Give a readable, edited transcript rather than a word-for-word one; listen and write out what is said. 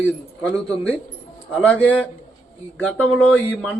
కలుగుతుంది. అలాగే ఈ గతంలో ఈ